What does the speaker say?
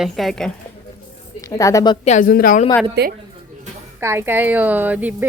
काय काय. आता आता बघते, अजून राऊंड मारते, काय काय दीप.